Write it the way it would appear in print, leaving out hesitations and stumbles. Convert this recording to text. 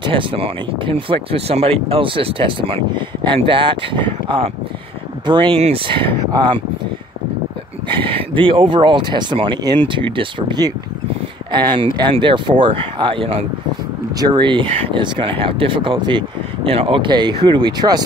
Testimony conflicts with somebody else's testimony, and that brings the overall testimony into disrepute, and therefore, jury is going to have difficulty. Okay, who do we trust?